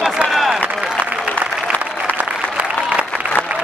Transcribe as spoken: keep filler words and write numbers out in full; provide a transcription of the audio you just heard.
Pasarán.